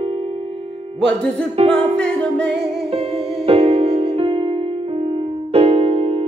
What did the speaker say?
What does it profit a man?